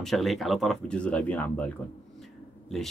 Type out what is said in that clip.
شغله هيك على طرف بجوز غايبين عن بالكم. ليش؟